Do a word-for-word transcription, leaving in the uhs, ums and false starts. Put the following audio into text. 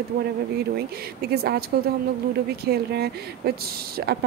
Whatever we're doing, because आजकल तो हम लोग लूडो भी खेल रहे हैं, which.